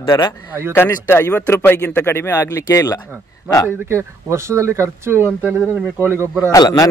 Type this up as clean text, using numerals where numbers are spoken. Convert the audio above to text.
ದರ ಕನಿಷ್ಠ 50 ರೂಪಾಯಿಗಿಂತ ಕಡಿಮೆ ಆಗ್ಲಿಕ್ಕೆ ಇಲ್ಲ. ಮತ್ತೆ ಇದಕ್ಕೆ ವರ್ಷದಲ್ಲಿ ಖರ್ಚು ಅಂತ ಹೇಳಿದ್ರೆ ನಿಮಗೆ ಕೋಳಿ ಗೊಬ್ಬರ ಅಲ್ಲ, ನಾನು.